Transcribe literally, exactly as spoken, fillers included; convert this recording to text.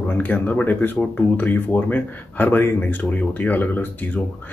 One के अंदर, but episode two three four में हर बार एक नई स्टोरी होती है, अलग अलग चीज़ों।